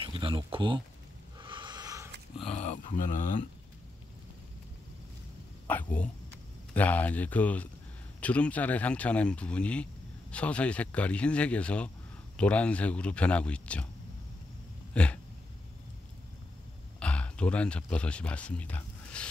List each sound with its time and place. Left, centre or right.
0.0 s speech: centre
1.4 s a sound: centre
2.3 s a sound: centre
2.6 s speech: left
5.7 s speech: centre
15.0 s speech: centre
17.0 s speech: centre